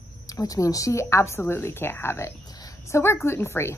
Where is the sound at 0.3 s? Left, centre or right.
Left.